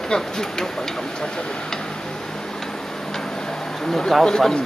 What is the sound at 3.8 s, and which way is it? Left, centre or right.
Speech, centre.